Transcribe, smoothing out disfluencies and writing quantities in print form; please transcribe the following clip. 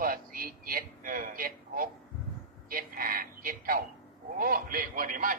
47 เออ 76 75 79 โอ้ เลขงวดนี้มา